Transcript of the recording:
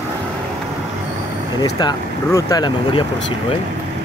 En esta ruta de la memoria por Siloé.